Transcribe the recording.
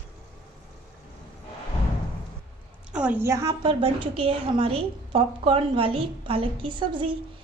और यहाँ पर बन चुकी है हमारी पॉपकॉर्न वाली पालक की सब्ज़ी।